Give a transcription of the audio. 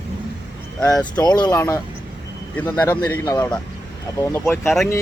സ്റ്റോളുകളാണ് ഇന്ന് നിരന്നിരിക്കുന്നത് അവിടെ. അപ്പോൾ ഒന്ന് പോയി കറങ്ങി.